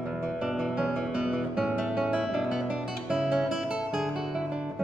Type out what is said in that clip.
(no speech)